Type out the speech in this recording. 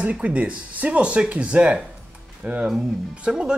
Liquidez. Se você quiser, você mudou.